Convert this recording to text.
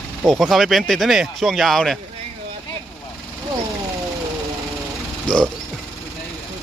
โอ้คนขับไม่เป็นติดนะนี่ช่วงยาวเนี่ย